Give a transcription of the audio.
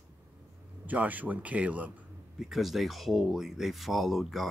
Joshua and Caleb, because they followed God.